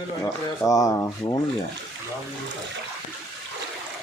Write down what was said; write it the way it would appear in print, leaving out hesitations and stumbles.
ആ, ഫോണില്ല.